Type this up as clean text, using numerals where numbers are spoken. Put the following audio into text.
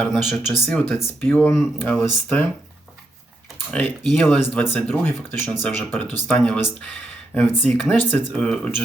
Наших часів, отець Піо, листи. І лист 22, фактично це вже передостанній лист в цій книжці. Отже,